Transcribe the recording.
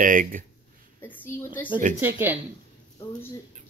Egg. Let's see what this With the is. chicken. Oh, is it?